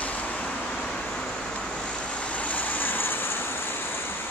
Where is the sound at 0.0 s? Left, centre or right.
Left.